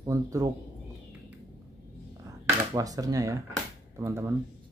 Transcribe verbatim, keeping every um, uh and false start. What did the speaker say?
Untuk drag washernya ya teman-teman.